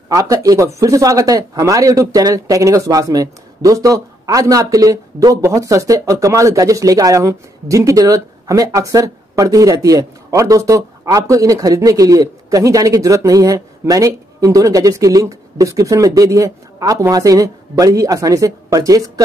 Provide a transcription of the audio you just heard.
आपका एक बार फिर से स्वागत है हमारे YouTube channel technical Subhash में। दोस्तों आज मैं आपके लिए दो बहुत सस्ते और कमाल गैजेट्स लेकर आया हूं जिनकी जरूरत हमें अक्सर पड़ती ही रहती है। और दोस्तों आपको इन्हें खरीदने के लिए कहीं जाने की जरूरत नहीं है। मैंने इन दोनों गैजेट्स की लिंक डिस्क्रिप्शन में दे दी है, आप वहां से इन्हें बड़ी ही आसानी से परचेज कर।